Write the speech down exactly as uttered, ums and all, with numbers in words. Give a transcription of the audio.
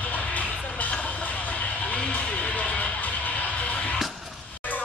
Easy.